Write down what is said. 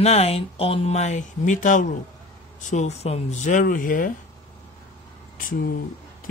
9 on my meter rule. So from 0 here to